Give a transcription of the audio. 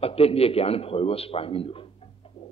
Og den vil jeg gerne prøve at sprænge nu.